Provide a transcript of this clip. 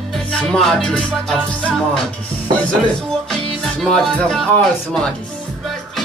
Smartest of smartest. Easily. Smartest of all smartest.